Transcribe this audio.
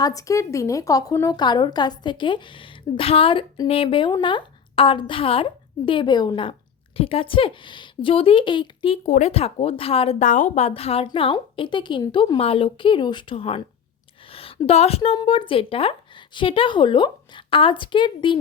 আজকের দিনে কখনো কারোর কাছ থেকে ধার নেবেও না আর ধার দেবেও না, ঠিক আছে? যদি এইটি করে থাকো, ধার দাও বা ধার নাও, এতে কিন্তু মা লক্ষ্মী রুষ্ট হন। 10 নম্বর যেটা, সেটা হলো আজকের দিনে।